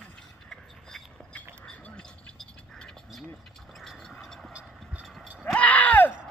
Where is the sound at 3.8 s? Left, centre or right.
Centre.